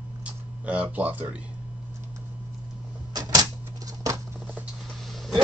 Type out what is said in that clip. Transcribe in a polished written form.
Plot 30.